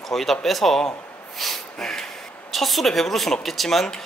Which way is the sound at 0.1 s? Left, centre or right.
Centre.